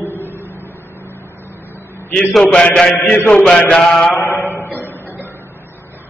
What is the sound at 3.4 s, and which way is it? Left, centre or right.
Mantra, centre.